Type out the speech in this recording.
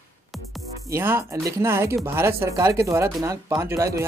यहाँ लिखना है कि भारत सरकार के द्वारा दिनांक 5 जुलाई